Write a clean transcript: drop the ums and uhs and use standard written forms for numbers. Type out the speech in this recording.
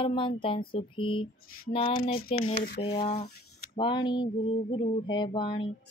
मन तन सुखी नानक निरभया। बाणी गुरु गुरु है बाणी।